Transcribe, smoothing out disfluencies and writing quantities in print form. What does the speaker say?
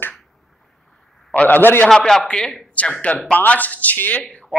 और अगर यहां पे आपके चैप्टर 5, 6 और